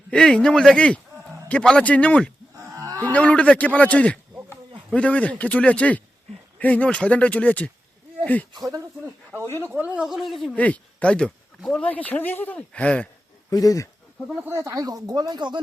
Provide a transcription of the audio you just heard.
এই ইঞ্জামুল দেখ, এই কে পালাচ্ছে। ইঞ্জামুল, ইঞ্জামুল উঠে দেখ কে পালাচ্ছে। ওই দেখ, ওই দেখ, ওই দেখ কে চলে যাচ্ছে। এই, এই ইঞ্জামুল, শয়তানটাই চলে যাচ্ছে। এই শয়তানটা চলে, আর ওই জন্য গোয়াল ভাই অজ্ঞান হয়ে গেছে। এই তাই তো, গোয়াল ভাইকে ছেড়ে দিয়েছে তাহলে। হ্যাঁ, ওই দেখ, ওই দেখ। শয়তানটা কোথায় আছে? আগে গোয়াল ভাইকে অজ্ঞান।